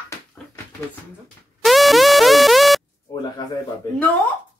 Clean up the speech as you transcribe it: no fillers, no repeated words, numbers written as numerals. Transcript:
¿Los Simpson? O La Casa de Papel. No.